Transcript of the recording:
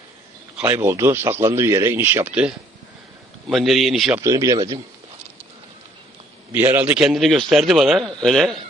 Kayboldu, saklandı bir yere, iniş yaptı. Ama nereye iniş yaptığını bilemedim. Bir herhalde kendini gösterdi bana öyle.